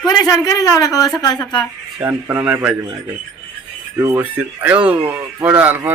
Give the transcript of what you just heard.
परेशान करे जाऊ नका बा सकाळ सकाळ. शांतपणा नाही पाहिजे माझ्याकडे, व्यवस्थित. अयो, पडाल.